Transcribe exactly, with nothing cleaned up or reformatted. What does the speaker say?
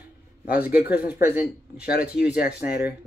That was a good Christmas present. Shout out to you, Zack Snyder.